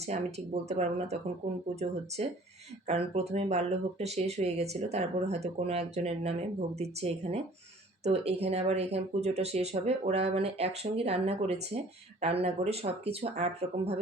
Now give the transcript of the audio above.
আমি ঠিক বলতে পারবো না তখন কোন পুজো হচ্ছে, কারণ প্রথমে বাল্যভোগটা শেষ হয়ে গেছিলো, তারপরে হয়তো কোনো একজনের নামে ভোগ দিচ্ছে এখানে। তো এখানে আবার এখানে পুজোটা শেষ হবে। ওরা মানে একসঙ্গে রান্না করেছে, রান্না করে সব কিছু 8 রকমভাবে।